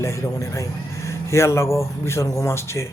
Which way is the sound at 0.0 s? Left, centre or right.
Left.